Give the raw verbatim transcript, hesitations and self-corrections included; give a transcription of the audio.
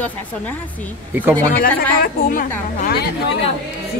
O sea, eso no es así. ¿Y cómo? No le sacaba espuma. Ajá. No.